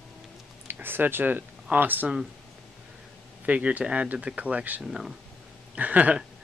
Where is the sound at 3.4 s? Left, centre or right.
Right.